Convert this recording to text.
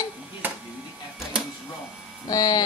In his view, the FA was wrong.